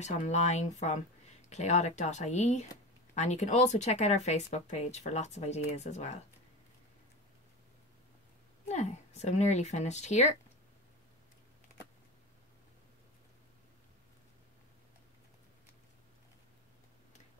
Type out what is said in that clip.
Online from clayotic.ie, and you can also check out our Facebook page for lots of ideas as well. Now, so I'm nearly finished here.